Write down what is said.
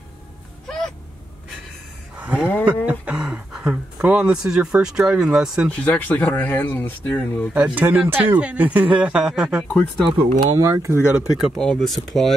Come on, this is your first driving lesson. She's actually got her hands on the steering wheel. At 10 and 2. Yeah. Quick stop at Walmart because we got to pick up all the supplies.